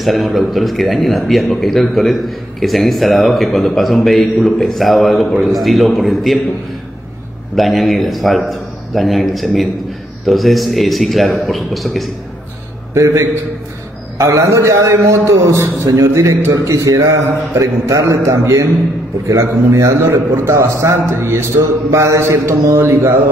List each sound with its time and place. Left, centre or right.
0.0 s a man's voice: centre
7.5 s a man's voice: centre
12.9 s a man's voice: right